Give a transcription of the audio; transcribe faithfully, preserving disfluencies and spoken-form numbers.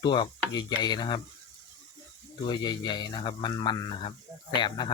ตัวใหญ่ๆนะครับ ตัวใหญ่ๆนะครับ มันๆนะครับแซ่บนะครับ